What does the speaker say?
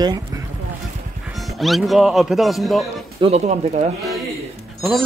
네. 안녕하십니까. 아, 배달 왔습니다. 이건 어떻게 하면 될까요? 감사합니다.